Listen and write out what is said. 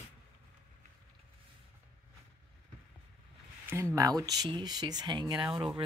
And Mauchi, she's hanging out over